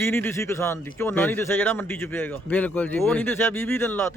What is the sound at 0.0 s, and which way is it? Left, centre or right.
A man's voice, centre.